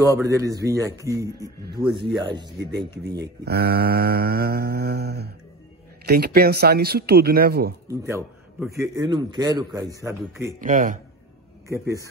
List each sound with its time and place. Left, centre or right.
0.0 s a man's voice: centre
3.2 s speech: right
7.9 s a man's voice: centre
10.6 s speech: right
11.7 s a man's voice: centre